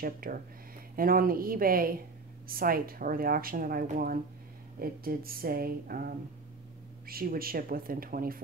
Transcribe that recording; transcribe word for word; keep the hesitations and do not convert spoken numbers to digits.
Shipped her. And on the eBay site, or the auction that I won, it did say um, she would ship within twenty-four.